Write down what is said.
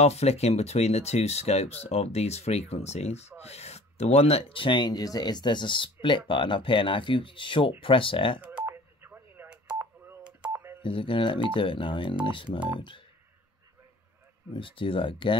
Are flicking between the two scopes of these frequencies. The one that changes it is there's a split button up here. Now, if you short press it, is it going to let me do it now in this mode? Let's do that again.